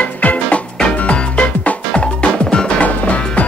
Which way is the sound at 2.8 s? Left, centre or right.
Left.